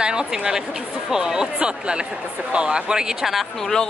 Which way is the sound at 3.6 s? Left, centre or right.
Centre.